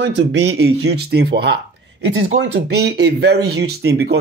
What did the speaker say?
Going to be a huge thing for her. It is going to be a very huge thing because